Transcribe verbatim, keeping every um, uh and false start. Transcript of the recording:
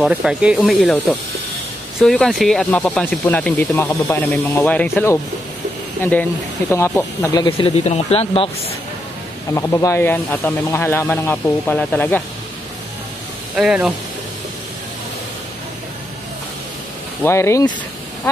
Forest Park, eh, umiilaw to. So you can see at mapapansin po natin dito mga kababayan na may mga wiring sa loob. And then ito nga po, naglagay sila dito ng plant box, mga kababayan, at uh, may mga halaman na nga po pala talaga. Ayan oh. Wirings.